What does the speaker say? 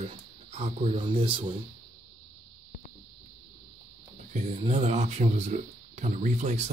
Awkward on this one. Okay, another option was kind of reflex.